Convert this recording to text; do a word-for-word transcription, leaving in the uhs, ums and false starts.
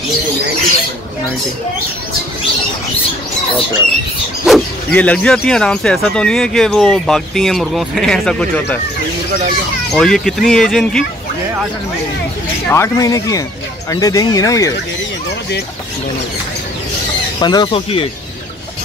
Ninety. बहुत प्यारा। ये लग जाती है आराम से, ऐसा तो नहीं है कि वो भागती हैं मुर्गों से, ऐसा कुछ होता है? और ये कितनी एज है इनकी? ये आठ महीने। आठ महीने की हैं। अंडे देंगी ना ये? दे रही है दोनों दे। दोनों। पंद्रह सौ की एक।